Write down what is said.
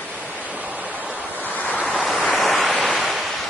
(no speech)